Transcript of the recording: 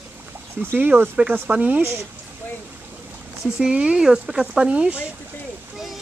Sisi, you speak Spanish? Sisi, you speak Spanish?